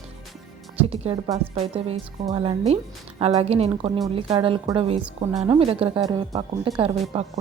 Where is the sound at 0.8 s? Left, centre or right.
Right.